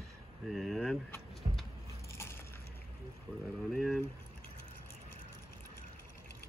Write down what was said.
And pour that on in.